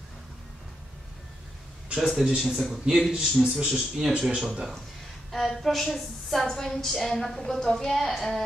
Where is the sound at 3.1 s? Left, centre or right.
Centre.